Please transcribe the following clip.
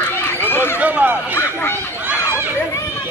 Eu tô do seu lado.